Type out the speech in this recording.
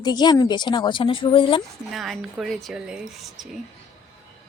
দিকে আমি বিছানা গোছানো শুরু করে দিলাম। স্নান করে চলে এসেছি।